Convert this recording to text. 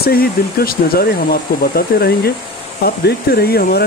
ऐसे ही दिलकश नज़ारे हम आपको बताते रहेंगे। आप देखते रहिए हमारा।